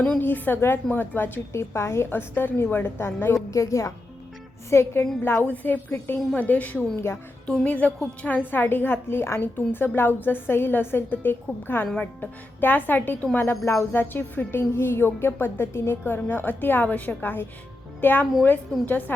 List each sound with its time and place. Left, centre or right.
0.2 s a woman's voice: left
3.5 s a woman's voice: left
7.6 s a woman's voice: centre